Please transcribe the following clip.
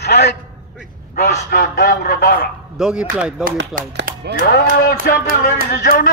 Flight goes to Bong Rabara. Doggy flight, doggy flight. The overall champion, ladies and gentlemen.